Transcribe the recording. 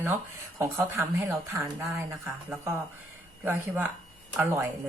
เนาะของเขาทำให้เราทานได้นะคะ แล้วก็พี่อ้อยคิดว่าอร่อยเลย